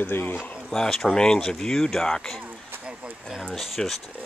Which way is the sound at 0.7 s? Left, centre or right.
Centre.